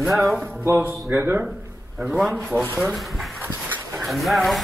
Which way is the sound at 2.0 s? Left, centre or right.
Centre.